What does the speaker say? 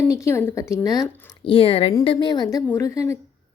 அன்றைக்கி வந்து பார்த்திங்கன்னா ரெண்டுமே வந்து முருகனுக்கு.